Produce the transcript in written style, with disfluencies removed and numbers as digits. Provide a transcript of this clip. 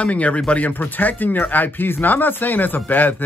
Everybody and protecting their IPs. Now, I'm not saying that's a bad thing.